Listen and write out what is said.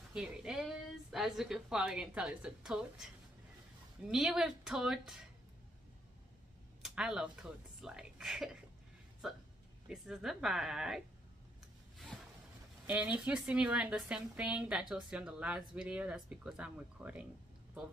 Here it is. As you can probably tell, it's a tote. Me with tote. I love totes, like. So this is the bag. And if you see me wearing the same thing that you'll see on the last video, that's because I'm recording both.